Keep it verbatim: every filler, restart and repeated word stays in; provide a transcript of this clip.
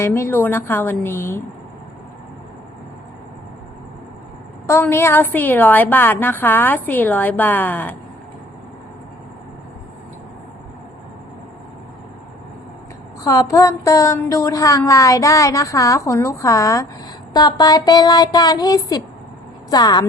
ไม่รู้นะคะวันนี้ องค์นี้เอาสี่ร้อยบาทนะคะสี่ร้อยบาท ขอเพิ่มเติมดูทางไลน์ได้นะคะคุณลูกค้า ต่อไปเป็นรายการที่สิบ สาม